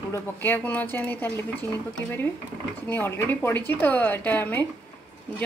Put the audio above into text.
ଗୁଡ଼ ପକାଇବାକୁ ନ ଚାହାନ୍ତି, ତାହେଲେ ବି ଚିନି ପକାଇ ପାରିବେ। ଚିନି ଅଲରେଡ଼ି ପଡ଼ିଛି, ତ ଏଇଟା ଆମେ।